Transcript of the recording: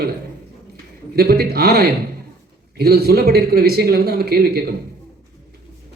இதை பற்றி ஆராயணும். இதில் சொல்லப்பட்டிருக்கிற விஷயங்களை வந்து நம்ம கேள்வி கேட்கணும்.